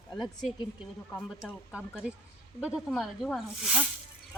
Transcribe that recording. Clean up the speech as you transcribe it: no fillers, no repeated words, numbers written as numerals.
અલગ છે, કેમ કે બધું કામ બતાવો, કામ કરીશ, એ બધું તમારે જોવાનું છે. હા.